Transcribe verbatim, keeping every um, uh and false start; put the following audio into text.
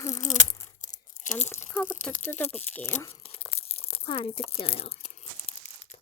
일단 포카부터 뜯어볼게요. 포카 안 뜯겨요.